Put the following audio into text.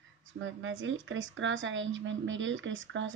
Smooth muscle, crisscross arrangement, middle crisscross.